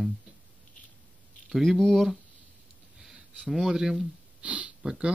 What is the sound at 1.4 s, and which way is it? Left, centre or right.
Speech, centre.